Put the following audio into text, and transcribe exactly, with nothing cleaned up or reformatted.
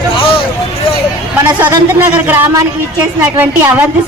మన స్వతంత్ర నగర్ గ్రామానికి విచ్చేసినటువంటి అవంతి.